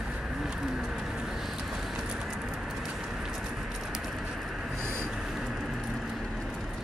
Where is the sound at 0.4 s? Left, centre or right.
Centre.